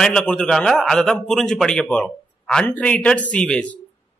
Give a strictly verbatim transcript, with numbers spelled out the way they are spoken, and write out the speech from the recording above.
பாயிண்ட்ல கொடுத்துருக்காங்க, அதை தான் புரிஞ்சு படிக்க போறோம். Untreated sewage.